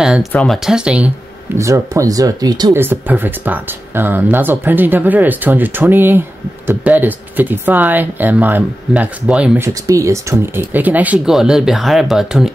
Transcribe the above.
And from my testing, 0.032 is the perfect spot. Nozzle printing temperature is 220, the bed is 55, and my max volumetric speed is 28. It can actually go a little bit higher, but 28